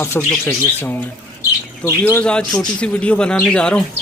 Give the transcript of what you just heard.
आप सब लोग खैरियत से होंगे। तो व्यूअर्स, आज छोटी सी वीडियो बनाने जा रहा हूँ।